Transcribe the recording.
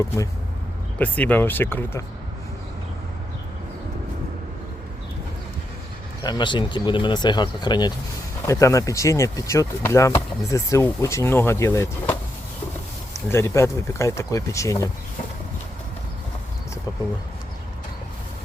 Мы. Спасибо, вообще круто. А машинки будем на сайгак охранять. Это она печенье печет для ЗСУ. Очень много делает. Для ребят выпекает такое печенье. Это попробую.